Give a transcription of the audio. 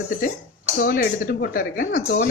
எடுத்துட்டு தோலை எடுத்துட்டு போட்டு அரைக்கலாம். நான் தோலை